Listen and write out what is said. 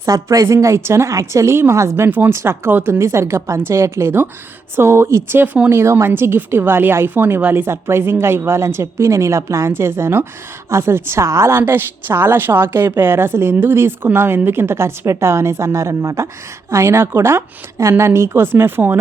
సర్ప్రైజింగ్గా ఇచ్చాను. యాక్చువల్లీ మా husband phone struck అవుతుంది, సరిగ్గా పనిచేయట్లేదు. సో ఇచ్చే ఫోన్ ఏదో మంచి గిఫ్ట్ ఇవ్వాలి, ఐఫోన్ ఇవ్వాలి, సర్ప్రైజింగ్గా ఇవ్వాలని చెప్పి నేను ఇలా ప్లాన్ చేశాను. అసలు చాలా అంటే చాలా షాక్ అయిపోయారు. అసలు ఎందుకు తీసుకున్నావు, ఎందుకు ఇంత ఖర్చు పెట్టావు అనేసి అన్నారనమాట. అయినా కూడా అన్న నీకోసమే ఫోను.